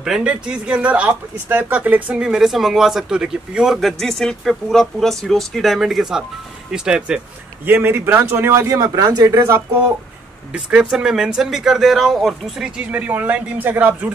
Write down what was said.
Branded चीज के अंदर आप इस टाइप का कलेक्शन भी मेरे से मंगवा सकते हो। देखिए प्योर गज्जी सिल्क पे पूरा पूरा स्वारोवस्की डायमंड के साथ इस टाइप से ये मेरी ब्रांच होने वाली है। मैं ब्रांच एड्रेस आपको डिस्क्रिप्शन में मेंशन भी कर दे रहा हूं। और दूसरी चीज, मेरी ऑनलाइन टीम से अगर आप जुड़